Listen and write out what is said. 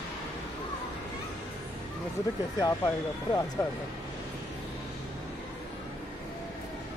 मैं सोचा कैसे आ पाएगा, पर आ जा रहा है।